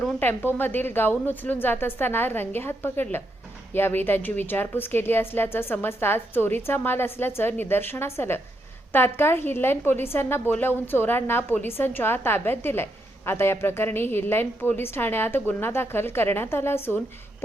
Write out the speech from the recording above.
टेम्पोमधील गाऊन उचलून जात असताना रंगेहात पकडलं. यावेळी त्यांची विचारपूस केली असल्याचं समजताच चोरीचा माल असल्याचं निदर्शनास आलं. तात्काळ हिललाईन पोलिसांना बोलावून चोरांना पोलिसांच्या ताब्यात दिलंय. आता या प्रकरणी हिललाईन पोलीस ठाण्यात गुन्हा दाखल करण्यात आला असून.